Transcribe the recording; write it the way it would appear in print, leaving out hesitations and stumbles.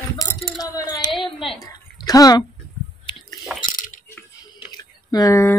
चूल्हा बनाए हमने। हाँ।